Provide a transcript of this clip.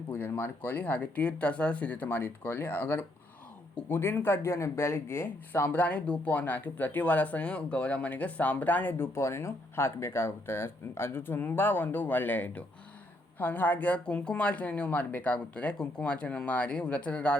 ಪೂಜೆ ಮಾಡ್ಕೊಳ್ಳಿ. ಹಾಗೆ ತೀರ್ಥ ಸಹ ಸಿದ್ಧತೆ ಮಾಡಿ ಇಟ್ಕೊಳ್ಳಿ. ಅದರ ಊದಿನ ಕಡ್ಡಿಯನ್ನು ಬೆಳಗ್ಗೆ ಸಾಂಬ್ರಾಣಿ ಧೂಪವನ್ನು ಹಾಕಿ ಪ್ರತಿ ವಾರ ಸಹ ನೀವು ಗೌರಮ್ಮನಿಗೆ ಸಾಂಬ್ರಾಣಿ ಧೂಪವನ್ನು ಹಾಕಬೇಕಾಗುತ್ತದೆ. ಅದು ತುಂಬ ಒಂದು ಒಳ್ಳೆಯದು. ಹಾಗೆ ಕುಂಕುಮಾರ್ಚನೆ ನೀವು ಮಾಡಬೇಕಾಗುತ್ತದೆ. ಕುಂಕುಮಾರ್ಚನೆ ಮಾಡಿ ವ್ರತದ.